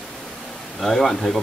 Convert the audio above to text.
Đấy, các bạn thấy có.